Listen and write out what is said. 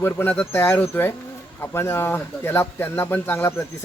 पण आता तयार होतोय आपण, त्यांना पण चांगला प्रतिसाद.